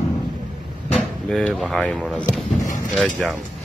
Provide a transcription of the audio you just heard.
لے وہائی منظم۔ اے جام۔